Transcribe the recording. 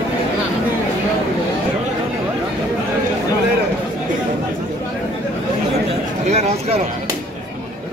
నమస్కారం.